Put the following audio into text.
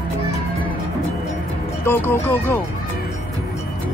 Go, go, go, go!